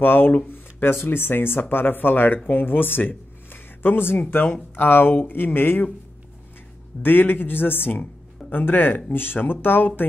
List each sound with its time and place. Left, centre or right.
0.0 s speech: left
0.5 s a sound: left
1.0 s speech: left
7.0 s speech: left